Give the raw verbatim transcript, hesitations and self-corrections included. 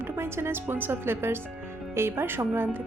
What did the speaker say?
To my channel Spoons of Flavours. এইবার সংক্রান্তি।